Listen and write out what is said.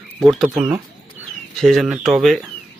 গুরুত্বপূর্ণ, সেই জন্য টবে।